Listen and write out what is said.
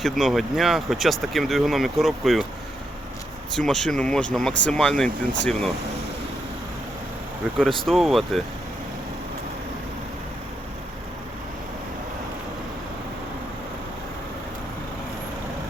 Вихідного дня, хоча з таким двигуном і коробкою цю машину можна максимально інтенсивно використовувати.